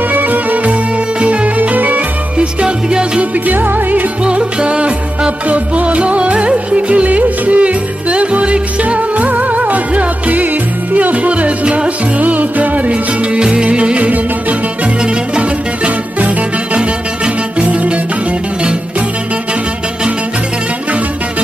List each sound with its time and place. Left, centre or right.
0.1 s music: right
1.2 s music: right
2.3 s music: right
3.4 s music: right
4.2 s music: right
12.2 s music: right
16.2 s music: right
18.6 s music: right